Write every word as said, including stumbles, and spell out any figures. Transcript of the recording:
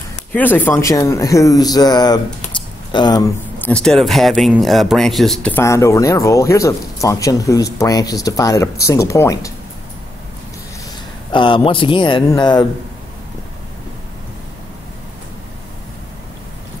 Here's a function whose, uh, um, instead of having uh, branches defined over an interval, here's a function whose branch is defined at a single point. Um, once again, uh,